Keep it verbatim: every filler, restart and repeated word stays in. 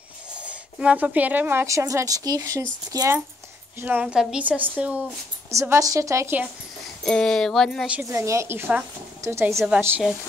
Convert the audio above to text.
Ma papiery, ma książeczki, wszystkie. Zieloną tablicę z tyłu. Zobaczcie to, jakie yy, ładne siedzenie I F A. Tutaj zobaczcie, jak